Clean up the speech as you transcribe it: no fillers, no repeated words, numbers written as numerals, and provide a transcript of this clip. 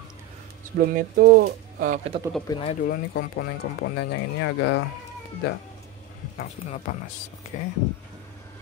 Sebelum itu kita tutupin aja dulu nih komponen-komponen yang ini agar tidak langsung kena panas. Oke.